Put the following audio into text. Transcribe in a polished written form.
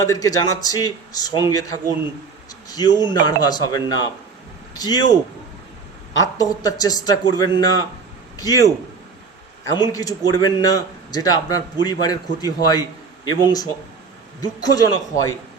আপনাদেরকে জানাচ্ছি, সঙ্গে থাকুন, কেউ নার্ভাস হবেন না, কেউ আত্মহত্যার চেষ্টা করবেন না, কেউ এমন কিছু করবেন না যেটা আপনার পরিবারের ক্ষতি হয় এবং দুঃখজনক হয়।